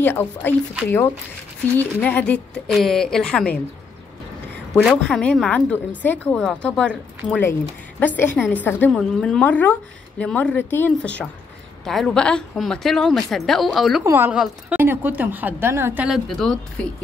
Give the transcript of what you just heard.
أو في اي فطريات في معده الحمام. ولو حمام عنده امساك هو يعتبر ملين، بس إحنا هنستخدمه من مرة لمرتين في الشهر. تعالوا بقى، هم طلعوا ما صدقوا أقول لكم على الغلطة. أنا كنت محضنه 3 بيضات في.